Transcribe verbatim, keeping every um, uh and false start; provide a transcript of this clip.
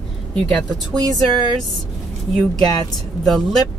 You get the tweezers, you get the lip